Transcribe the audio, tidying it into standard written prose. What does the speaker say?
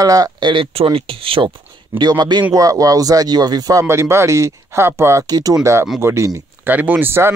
Electronic Shop ndio mabingwa wauzaji wa vifaa mbalimbali hapa Kitunda Mgodini. Karibuni sana.